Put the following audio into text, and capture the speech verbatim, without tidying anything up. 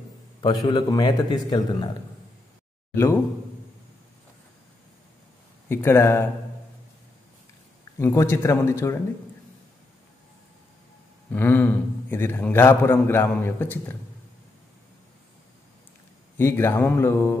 పశువులకు మేత తీసుకెళ్తున్నారు. హలో, ఇక్కడ ఇంకో చిత్రం ఉంది చూడండి. ఇది రంగాపురం గ్రామం యొక్క చిత్రం. ఈ గ్రామంలో.